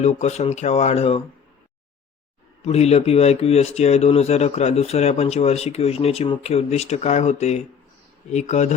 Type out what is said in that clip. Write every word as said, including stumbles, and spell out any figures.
लोकसंख्या वाढ. पुढील P Y Q S T I दोन हजार अकरा. दुसऱ्या पंचवार्षिक योजनेचे मुख्य उद्दिष्ट काय होते? एक.